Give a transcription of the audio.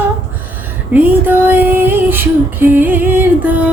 হৃদয়ে সুখের।